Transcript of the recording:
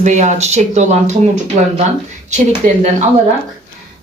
Veya çiçekli olan tomurcuklarından, çeliklerinden alarak.